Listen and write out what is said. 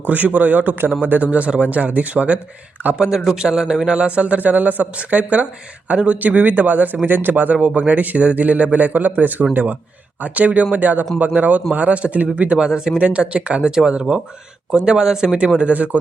Krushipura YouTube चॅनलमध्ये तुमच्या सर्वांचे हार्दिक स्वागत. आपण जर यूट्यूब चॅनलला नवीन आला असाल तर चॅनलला सबस्क्राईब करा आणि रोजचे विविध बाजार समित्यांचे बाजारभाव बघण्यासाठी शेजारी दिलेल्या बेल आयकॉनला प्रेस करून ठेवा. आजच्या व्हिडिओमध्ये आज आपण बघणार आहोत महाराष्ट्रातील विविध बाजार समित्यांचे आजचे कांद्याचे बाजारभाव, कोणत्या बाजार समितीमध्ये तसेच.